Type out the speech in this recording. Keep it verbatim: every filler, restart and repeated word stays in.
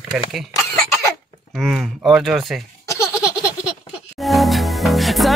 करके। हम्म और जोर से।